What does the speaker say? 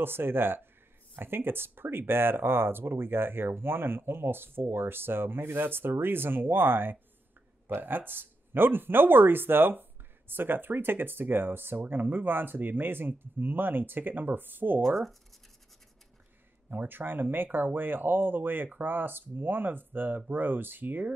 Say that. I think it's pretty bad odds. What do we got here? 1 and almost 4, so maybe that's the reason why. But that's no worries, though. Still got 3 tickets to go. So we're going to move on to the Amazing Money ticket number 4. And we're trying to make our way all the way across one of the rows here.